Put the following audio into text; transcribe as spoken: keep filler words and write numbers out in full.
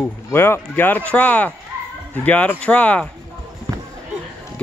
Well, you gotta try. You gotta try.